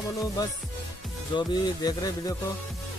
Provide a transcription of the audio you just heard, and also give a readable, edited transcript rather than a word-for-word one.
बोलूँ, बस जो भी देख रहे वीडियो को।